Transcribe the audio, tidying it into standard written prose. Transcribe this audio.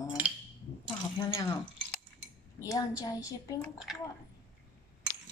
哇，好漂亮哦！一样加一些冰块。